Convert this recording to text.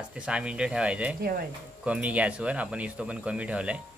5 ते 6 मिनिटं ठेवायचं आहे. ठेवायचं. कमी गॅसवर. आपण इस्तो पण कमी ठेवलाय.